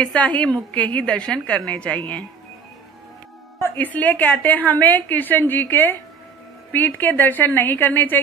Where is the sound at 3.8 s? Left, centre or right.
Left.